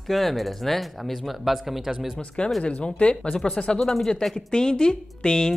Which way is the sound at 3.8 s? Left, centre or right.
Centre.